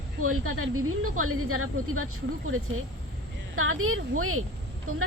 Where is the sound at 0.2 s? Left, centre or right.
Right.